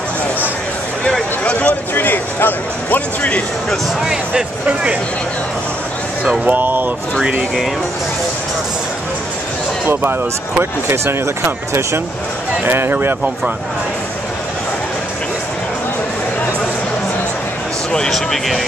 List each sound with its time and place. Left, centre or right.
1.4 s speech: left
2.0 s speech: left
4.0 s speech: centre
6.4 s speech: right
10.6 s speech: right
12.6 s speech: right
18.1 s speech: centre